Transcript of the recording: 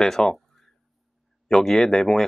그래서 여기에 네모의